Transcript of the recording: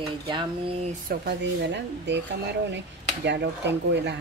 Ya mi sopa de, ¿verdad?, de camarones, ya lo tengo.